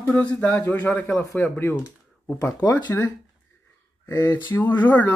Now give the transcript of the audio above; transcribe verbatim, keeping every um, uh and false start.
Curiosidade, hoje a hora que ela foi abrir o, o pacote, né? É, tinha um jornal.